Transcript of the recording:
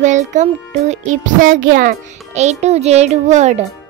Welcome to Ipsa Gyan A to Z Word.